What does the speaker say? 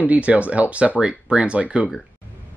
Details that help separate brands like Cougar.